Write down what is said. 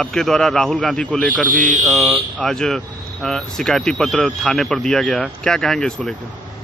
आपके द्वारा राहुल गांधी को लेकर भी आज शिकायती पत्र थाने पर दिया गया है, क्या कहेंगे इसको लेकर?